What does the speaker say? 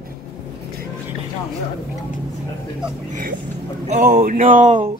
Oh no!